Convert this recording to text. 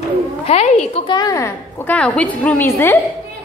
Hey, Coca, Coca, which room is it?